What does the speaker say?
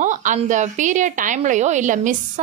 அந்த பீரியட் டைம்லையோ இல்லை மிஸ்.